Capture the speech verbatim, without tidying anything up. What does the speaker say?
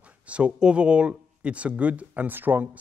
So overall, it's a good and strong.